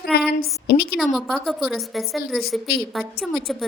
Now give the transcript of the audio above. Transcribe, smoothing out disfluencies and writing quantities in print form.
Friends, இன்றைக்கி நம்ம பார்க்க போகிற ஸ்பெஷல் ரெசிபி பச்சை மொச்சை.